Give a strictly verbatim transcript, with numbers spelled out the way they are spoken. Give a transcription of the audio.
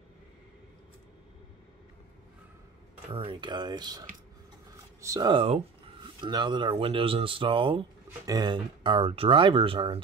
Alright guys, so now that our Windows installed and our drivers are installed,